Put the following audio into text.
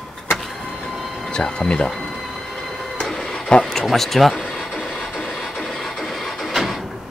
자, 갑니다. 아, 조금 아쉽지만.